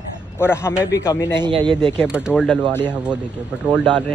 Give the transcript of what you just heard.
और हमें भी कमी नहीं है। ये देखें पेट्रोल डलवा लिया है, वो देखें पेट्रोल डाल रहे हैं।